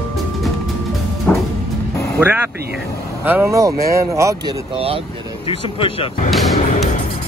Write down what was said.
What happened to you? I don't know, man. I'll get it, though. I'll get it. Do some push-ups.